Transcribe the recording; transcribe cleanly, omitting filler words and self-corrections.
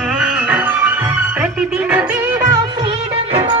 ಪ್ರತಿದಿನ ಬೇಡ ಫ್ರೀಡಮ್.